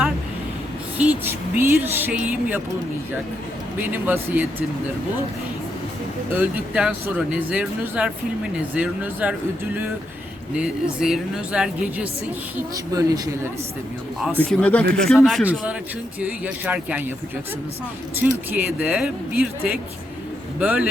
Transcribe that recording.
Hiçbir şeyim yapılmayacak. Benim vasiyetimdir bu. Öldükten sonra ne Zerrin Özer filmi, ne Zerrin Özer ödülü, ne Zerrin Özer gecesi, hiç böyle şeyler istemiyorum. Asla. Peki neden küskün müsünüz? Sanatçılara çünkü yaşarken yapacaksınız. Türkiye'de bir tek böyle.